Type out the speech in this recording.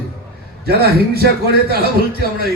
যারা হিংসা করে তারা বলছে আমরা।